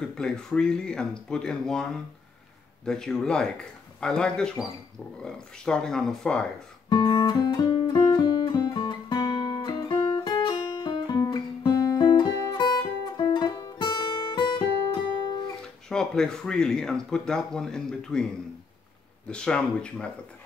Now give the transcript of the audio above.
Could play freely and put in one that you like. I like this one, starting on a 5. So I'll play freely and put that one in between, the sandwich method.